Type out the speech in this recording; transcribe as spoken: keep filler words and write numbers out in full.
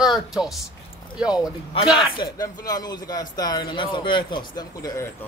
Hurt us. Yo, the God. I say, them for no music a star, and I say Bertus, them could hurt us.